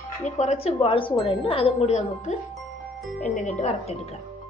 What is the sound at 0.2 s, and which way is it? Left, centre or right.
A woman's voice, left.